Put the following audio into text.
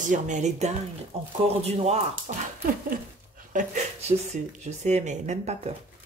Dire, mais elle est dingue, encore du noir. Je sais, mais même pas peur.